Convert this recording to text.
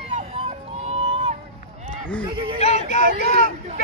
Go, go, go!